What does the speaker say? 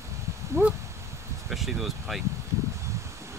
Woo. Especially those pike.